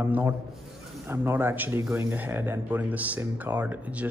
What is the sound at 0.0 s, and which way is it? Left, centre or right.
A man's voice, centre.